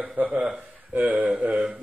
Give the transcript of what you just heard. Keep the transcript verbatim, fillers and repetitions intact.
uh, uh,